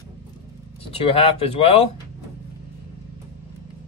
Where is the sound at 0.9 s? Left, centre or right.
Centre.